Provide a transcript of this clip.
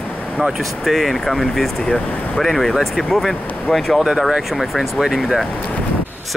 Not to stay and come and visit here. But anyway, let's keep moving, going to all the direction, my friends waiting me there.